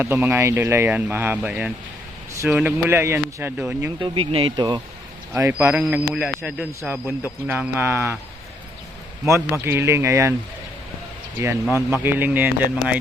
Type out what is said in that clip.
Ito mga idol, ayan, mahaba yan. So nagmula yan siya doon. Yung tubig na ito ay parang nagmula siya doon sa bundok ng Mount Makiling. Ayan. Ayan, Mount Makiling na yan dyan mga idol.